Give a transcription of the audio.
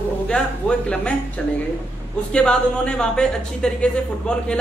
हो गया, वो एक क्लब में चले गए। उसके बाद उन्होंने वहां पे अच्छी तरीके से फुटबॉल खेला।